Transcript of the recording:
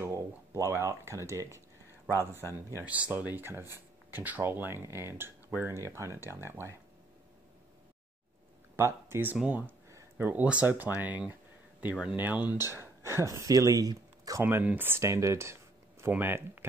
Blowout kind of deck, rather than, you know, slowly kind of controlling and wearing the opponent down that way. But there's more. We're also playing the renowned, fairly common standard format.